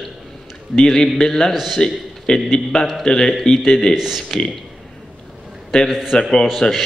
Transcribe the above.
Di ribellarsi e di battere i tedeschi. Terza cosa.